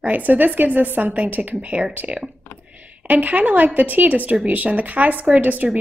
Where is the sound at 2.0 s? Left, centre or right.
Right.